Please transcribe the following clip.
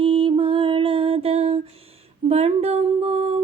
ಪರಿಮಳದ ಬಂಡೊಂಬು.